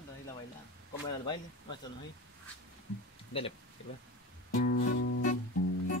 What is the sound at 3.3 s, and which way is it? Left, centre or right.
Speech, centre.